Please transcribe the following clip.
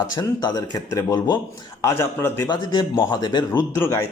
আছেন তাদের ক্ষেত্রে বলবো, আজ আপনারা দেবাদিদেব মহাদেবের রুদ্র গায়ত্রী।